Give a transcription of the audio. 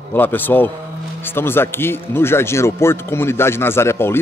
Olá pessoal, estamos aqui no Jardim Aeroporto, comunidade Nazaré Paulista.